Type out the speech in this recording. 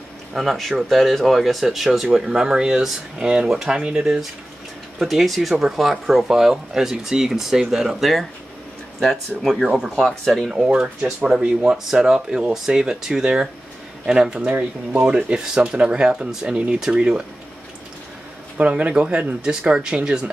I'm not sure what that is. Oh, I guess it shows you what your memory is and what timing it is. But the ASUS overclock profile, as you can see, you can save that up there. That's what your overclock setting, or just whatever you want set up. It will save it to there, and then from there you can load it if something ever happens and you need to redo it. But I'm going to go ahead and discard changes and